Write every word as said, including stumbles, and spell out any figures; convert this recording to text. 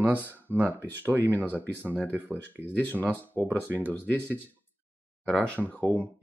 У нас надпись, что именно записано на этой флешке. Здесь у нас образ Windows десять Russian Home.